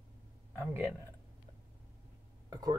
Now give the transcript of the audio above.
I'm getting a quarter.